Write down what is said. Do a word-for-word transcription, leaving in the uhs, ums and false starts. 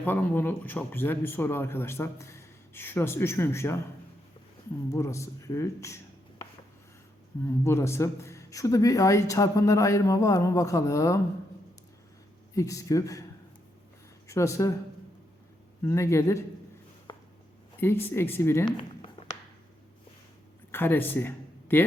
Yapalım bunu. Çok güzel bir soru arkadaşlar. Şurası üç müymüş ya? Burası üç. Burası. Şurada bir ay çarpanları ayırma var mı? Bakalım. X küp. Şurası ne gelir? X eksi birin karesi.